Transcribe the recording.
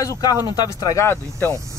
Mas o carro não estava estragado? Então,